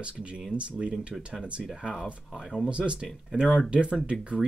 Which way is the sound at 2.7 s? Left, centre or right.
Right.